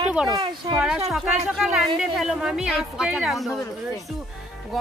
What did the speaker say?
বড়। সকাল সকাল রান্ধে ফেলো মামি, আজকেই রান্ধো। একটু।